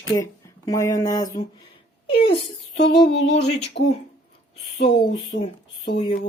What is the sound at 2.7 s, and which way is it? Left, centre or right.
Speech, left.